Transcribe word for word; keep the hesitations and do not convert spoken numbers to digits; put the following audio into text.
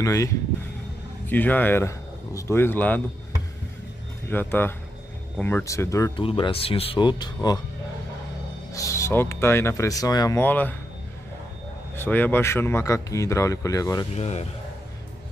Aí que já era. Os dois lados já tá com o amortecedor, tudo, bracinho solto, ó. Só o que tá aí na pressão é a mola. Só ir abaixando o macaquinho hidráulico ali agora que já era.